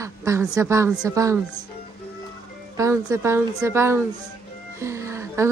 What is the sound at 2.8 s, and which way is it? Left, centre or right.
A woman's voice, centre.